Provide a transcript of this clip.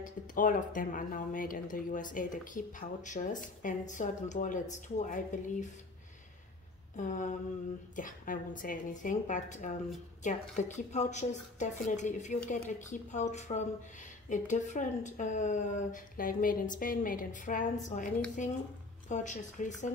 All of them are now made in the USA, the key pouches and certain wallets too, I believe. Yeah, I won't say anything, but yeah, the key pouches, definitely. If you get a key pouch from a different, like made in Spain, made in France or anything, purchased recently.